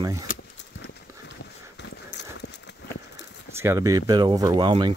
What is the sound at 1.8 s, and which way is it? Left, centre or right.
Horse, left.